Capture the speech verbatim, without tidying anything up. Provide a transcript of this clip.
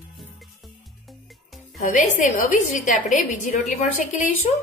હવે સેમ આવી જ રીતે આપણે બીજી રોટલી પણ શેકી લઈશું.